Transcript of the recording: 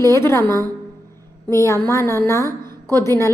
లేదు రమా, మీ అమ్మా నాన్న కొద్ది నెల.